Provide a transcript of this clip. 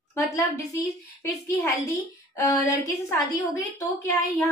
मतलब डिसीज, फिर इसकी हेल्दी लड़के से शादी हो गई, तो क्या है यहाँ।